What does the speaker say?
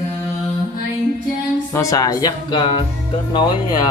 Nó xài jack kết nối.